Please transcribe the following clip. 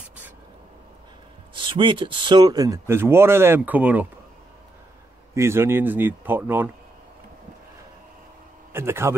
Sweet Sultan, there's one of them coming up. These onions need potting on. And the cabbage.